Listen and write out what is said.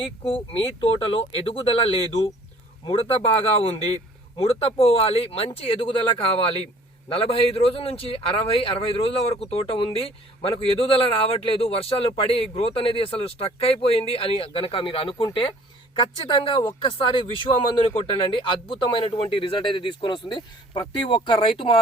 మీకు మీ తోటలో ఎదుగుదల లేదు, ముడత బాగా ఉంది, ముడత పోవాలి, మంచి ఎదుగుదల కావాలి, 45 రోజుల నుంచి 60-65 రోజుల వరకు తోట ఉంది, మనకు ఎదుగుదల రావట్లేదు, వర్షాలు పడి గ్రోత్ అనేది అసలు స్ట్రక్ అయిపోయింది అని గనక మీరు అనుకుంటే ఖచ్చితంగా ఒక్కసారి విశ్వ మందుని కొట్టండి. అద్భుతమైనటువంటి రిజల్ట్ అయితే తీసుకొని వస్తుంది. ప్రతి ఒక్క రైతు.